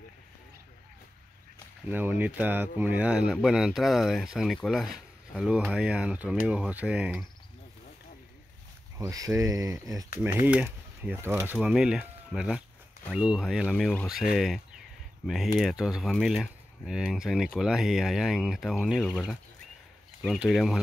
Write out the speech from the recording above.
Una bonita comunidad, en la entrada de San Nicolás. Saludos ahí a nuestro amigo José Mejía y a toda su familia, ¿verdad? Saludos ahí al amigo José Mejía y a toda su familia en San Nicolás y allá en Estados Unidos, ¿verdad? Pronto iremos a